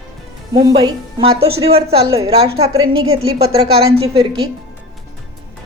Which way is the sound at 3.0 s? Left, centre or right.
Right.